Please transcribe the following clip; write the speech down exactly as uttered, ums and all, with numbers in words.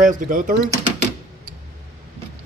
To go through.